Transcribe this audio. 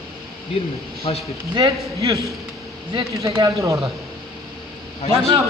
1 mi? H1. Z100. Z100'e gel dur orada. Ya ne yapacağız?